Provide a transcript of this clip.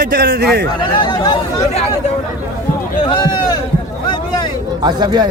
আচ্ছা।